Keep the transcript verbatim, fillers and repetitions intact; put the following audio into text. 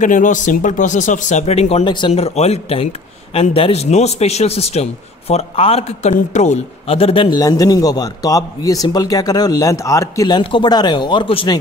Involves simple process of separating contacts under oil tank and there is no special system for arc control other than lengthening of arc. तो आप ये simple क्या कर रहे हो, length, arc की length को बढ़ा रहे हो और कुछ नहीं।